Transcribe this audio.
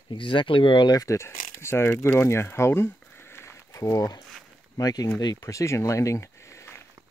Exactly where I left it. So good on you, Holden, for making the precision landing